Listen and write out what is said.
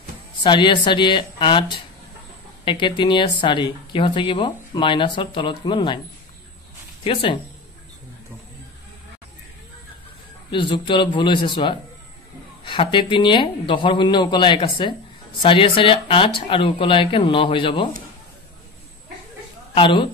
4 4 8, 1 3 4, কিহৰ থাকিব? মাইনাছৰ তলত কিমান? 9। ঠিক আছে, যোগটো অলপ ভুল হৈছে চোৱা। 7 3 10ৰ শূন্য উকলা 1 আছে, 4 4 8 আৰু উকলা 1 9 হৈ যাব। আৰু।